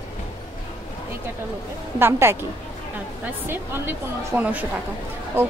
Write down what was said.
এই ক্যাটালগের। দামটা একই? হ্যাঁ, price same, only 1500। 1500 টাকা।